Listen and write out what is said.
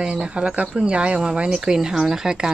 นะคะ แล้วก็เพิ่งย้ายออกมาไว้ใน greenhouse นะคะการ